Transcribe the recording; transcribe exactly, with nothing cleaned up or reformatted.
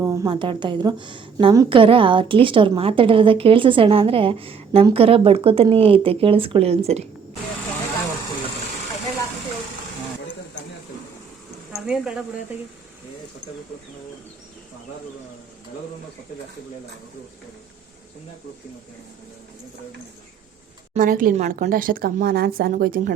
ಮಾತಾಡ್ತಾಯಿದ್ರು. ನಮ್ಮ ಕರ ಅಟ್ಲೀಸ್ಟ್ ಅವ್ರು ಮಾತಾಡಿರೋದ ಕೇಳಿಸೋಣ ಅಂದರೆ ನಮ್ಮ ಕರ ಬಡ್ಕೋತಾನೇ ಐತೆ, ಕೇಳಿಸ್ಕೊಳ್ಳಿ ಒಂದ್ಸರಿ. ಬೇಡ ಬಿಡತ್ತಾಗೆ. ಏ ಸೊಪ್ಪೆ ಬೀಳ್ಕೊಳಕ್ಕೆ ನಾವು ಅದಾರು ಬೆಳೆದ್ರು ಸೊಪ್ಪೆ ಜಾಸ್ತಿ ಬೆಳೆಯಲ್ಲ, ರೋಟ್ರಿ ಹೊಡ್ಸ್ಬೋದು. ಸುಮ್ಮನೆ ಕುಳಿಸ್ತೀವಿ, ಮತ್ತೆ ಏನು ಪ್ರಯೋಜನ ಇಲ್ಲ. ಮನೆ ಕ್ಲೀನ್ ಮಾಡ್ಕೊಂಡು ಅಷ್ಟೊತ್ತಿಗೆ ಅಮ್ಮ ನಾನು ಸ್ನಾನಕ್ಕೆ ಹೋಯ್ತೀನಿ.